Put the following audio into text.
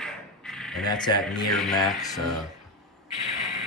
And that's at near max.